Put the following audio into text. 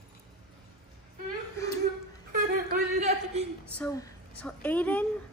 So Aiden.